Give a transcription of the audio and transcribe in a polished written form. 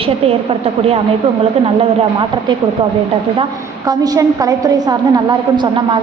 விஷயத்தை ஏற்படுத்தக்கூடிய அமைப்பு உங்களுக்கு நல்ல ஒரு மாற்றத்தை கொடுக்கும் அப்படின்றது தான். கமிஷன் கலைத்துறை சார்ந்து நல்லா இருக்குன்னு சொன்ன மாதிரி.